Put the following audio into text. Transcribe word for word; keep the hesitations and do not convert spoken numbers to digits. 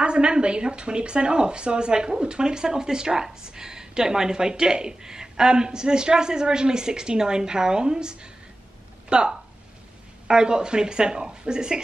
As a member, you have twenty percent off. So I was like, oh, twenty percent off this dress. Don't mind if I do. Um, so this dress is originally sixty-nine pounds, but I got twenty percent off. Was it